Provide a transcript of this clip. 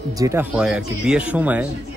যেটা হয় আর কি বিয়ের সময়।